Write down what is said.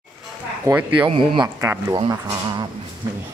ก๋วยเตี๋ยวหมูหมักกาดหลวงนะครับนี่